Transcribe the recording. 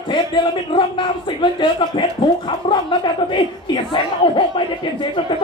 เทพเนรมิตร่องน้ำสิงห์แล้วเจอกับเพชรภูคำร่องน้ำแบบนี้เปลี่ยนแสงมาโอ้โหไม่ได้เปลี่ยนเสียงแต่